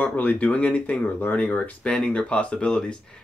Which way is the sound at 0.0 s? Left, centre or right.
Left.